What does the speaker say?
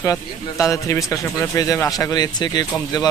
তাদের three piece collection আপনারা পেয়ে যাবেন। আশা করি এর থেকে কেউ কম দিতে পারবে।